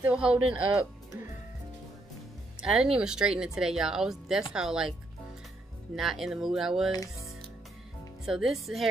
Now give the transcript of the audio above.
Still holding up. I didn't even straighten it today, y'all. That's how like not in the mood I was. So this hair.